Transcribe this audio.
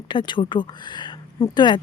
ছোট। তো।